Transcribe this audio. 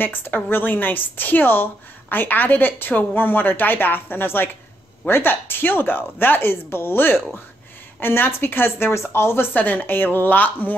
Mixed a really nice teal. I added it to a warm water dye bath and I was like, where'd that teal go? That is blue. And that's because there was all of a sudden a lot more.